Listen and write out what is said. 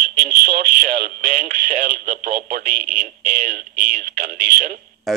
In short sale, bank sells the property in as is condition.